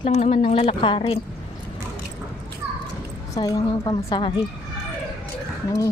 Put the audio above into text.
Lang naman ng lalakarin. Sayang yung pamasahe.